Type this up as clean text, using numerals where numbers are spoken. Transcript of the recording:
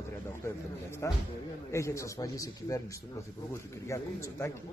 3877 έχει εξασφαλίσει η κυβέρνηση του Πρωθυπουργού του Κυριάκου Μητσοτάκη.